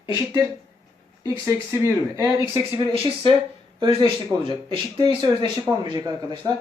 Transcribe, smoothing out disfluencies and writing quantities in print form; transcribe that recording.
Eşittir x eksi 1 mi? Eğer x eksi 1 eşitse özdeşlik olacak. Eşit değilse özdeşlik olmayacak arkadaşlar.